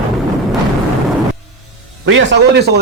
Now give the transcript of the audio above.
പ്രിയ സഹോദരി.